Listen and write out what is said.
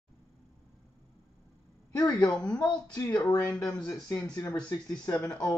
Here we go. Multi-randoms at CNC number 67.